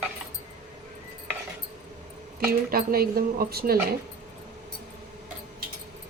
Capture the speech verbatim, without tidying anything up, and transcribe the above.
तीळ टाकणं एकदम ऑप्शनल आहे.